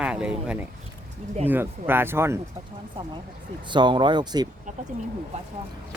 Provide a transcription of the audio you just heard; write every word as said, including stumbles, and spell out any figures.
ากเลยเพื่อนเนี่ย ยิ่งแดด เหงือกปลาช่อน หูปลาช่อนสองร้อยหกสิบ สองร้อยหกสิบ แล้วก็จะมีหูปลาช่อน